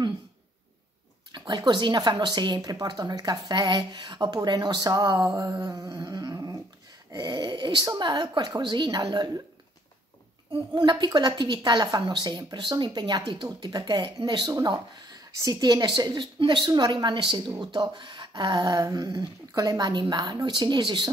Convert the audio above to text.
Qualcosina fanno sempre, portano il caffè, oppure non so, insomma qualcosina, una piccola attività la fanno sempre, sono impegnati tutti perché nessuno si tiene, nessuno rimane seduto con le mani in mano. I cinesi sono